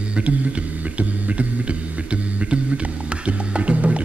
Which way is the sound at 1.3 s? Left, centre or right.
Right.